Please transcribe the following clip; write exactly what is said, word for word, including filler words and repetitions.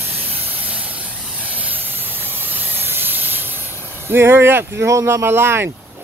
You need to hurry up because you're holding up my line.